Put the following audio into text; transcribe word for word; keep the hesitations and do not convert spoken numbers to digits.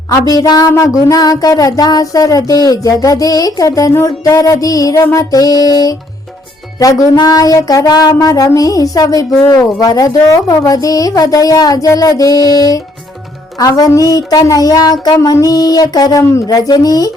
అభిరామ గుణాకర దాశరథే జగదేక ధనుర్ధర ధీరమతే. రఘునాయక రామ రమేశ విభో వరదో భవదేవ దయా జలదే. అవనీతనయా కమనీయకరం రజనీ.